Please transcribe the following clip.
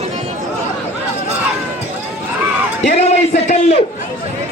20 సెకండ్లు.